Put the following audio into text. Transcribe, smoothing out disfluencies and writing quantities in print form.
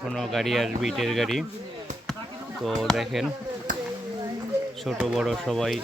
এখনো গাড়ি আসবে, ইটের গাড়ি। তো দেখেন ছোট বড় সবাই।